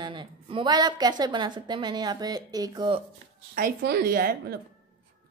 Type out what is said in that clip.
है। मोबाइल आप कैसे बना सकते हैं, मैंने यहाँ पे एक आईफोन लिया है, मतलब।